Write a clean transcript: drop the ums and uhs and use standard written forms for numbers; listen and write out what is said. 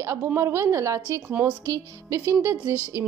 Abu Marwan al-Atiq Moschee befindet sich im